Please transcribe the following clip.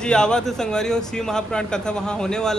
जी आवत हे संगवारी हो, शिव महापुराण कथा वहाँ होने वाला।